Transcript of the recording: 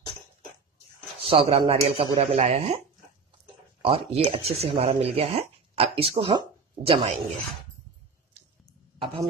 100 ग्राम नारियल का बूरा मिलाया है और ये अच्छे से हमारा मिल गया है। अब इसको हम जमाएंगे। अब हम